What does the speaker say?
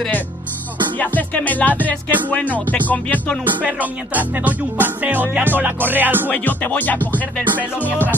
Y haces que me ladres, qué bueno. Te convierto en un perro mientras te doy un paseo. Te ato la correa al cuello, te voy a coger del pelo mientras